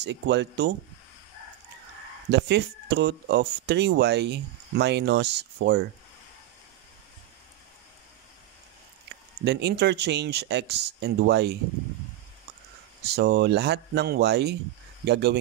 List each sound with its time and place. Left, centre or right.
0.0 s speech: right
2.3 s speech: right
9.4 s speech: right
13.0 s speech: right